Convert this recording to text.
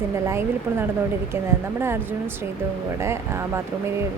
ലൈവിൽ ഇപ്പോൾ നടന്നുകൊണ്ടിരിക്കുന്നത് നമ്മുടെ അർജുനും ശ്രീതുവും കൂടെ ബാത്റൂമിൽ.